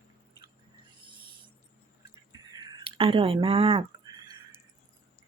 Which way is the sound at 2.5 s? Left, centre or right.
Centre.